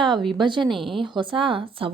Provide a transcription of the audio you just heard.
ವಿಭಜನೆ ಹೊಸ.